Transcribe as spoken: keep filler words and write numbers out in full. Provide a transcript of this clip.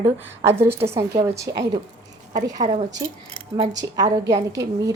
అదృష్ట సంఖ్య వచ్చి ఐదు. పరిహారం వచ్చి మంచి ఆరోగ్యానికి మీరు.